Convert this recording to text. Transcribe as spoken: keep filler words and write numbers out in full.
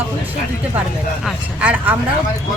তখন সে দিতে পারবে না। আচ্ছা। আর আমরাও।